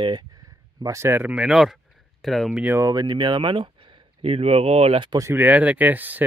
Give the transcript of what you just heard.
Va a ser menor que la de un viñedo vendimiado a mano, y luego las posibilidades de que se